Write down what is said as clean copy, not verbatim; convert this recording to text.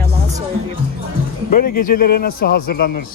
Yalan söyleyeyim. Böyle gecelere nasıl hazırlanırsın?